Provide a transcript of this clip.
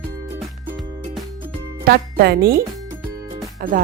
ടട്ടനി.